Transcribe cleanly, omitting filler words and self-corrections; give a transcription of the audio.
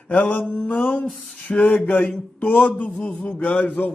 Ela não chega em todos os lugares ao